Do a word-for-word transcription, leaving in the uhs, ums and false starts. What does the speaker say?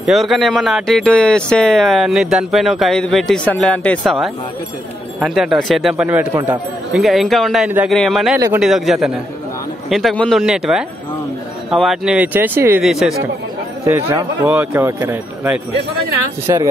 ఎవరికైనా ఏమన్నా అటు ఇటు ఇస్తే నీ దానిపైన ఒక ఐదు పెట్టి ఇస్తానులే అంటే ఇస్తావా? అంతే అంటావు, చేద్దాం పని పెట్టుకుంటావు. ఇంకా ఇంకా ఉన్నాయి నీ దగ్గర ఏమన్నా, లేకుంటే ఇది ఒక జతనే? ఇంతకు ముందు ఉండేటివా? వాటిని చేసి ఇది చేసుకుని చేసినా. Okay okay, right right. చూసారు.